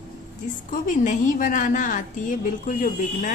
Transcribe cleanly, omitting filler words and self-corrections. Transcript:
जिसको भी नहीं बनाना आती है, बिल्कुल जो बिगनर।